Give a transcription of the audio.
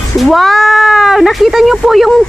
Wow! Nakita niyo po yung